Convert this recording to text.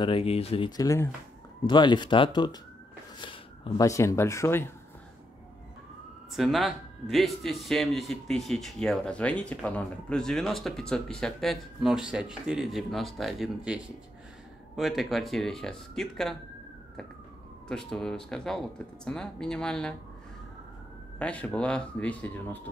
Дорогие зрители, два лифта тут, бассейн большой. Цена 270 тысяч евро. Звоните по номеру +90 555 064 91 10. В этой квартире сейчас скидка. Так, то, что сказал, вот эта цена минимальная. Раньше была 290.